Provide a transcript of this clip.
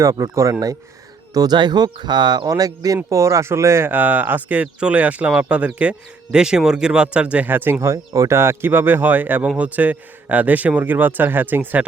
Upload করেন নাই। তো যাই হোক, অনেক দিন পর আসলে আজকে চলে আসলাম আপনাদেরকে দেশি মুরগির বাচ্চার যে হ্যাচিং হয় ওইটা কিভাবে হয় এবং হচ্ছে দেশি মুরগির বাচ্চার হ্যাচিং সেট।